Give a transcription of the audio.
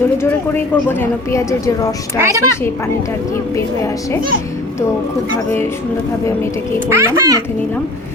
জোরে জোরে করেই করবো যেন পেঁয়াজের যে রসটা আছে সেই পানিটা আর কি বের হয়ে আসে। তো খুবভাবে সুন্দরভাবে আমি এটাকে করলাম, মথে নিলাম।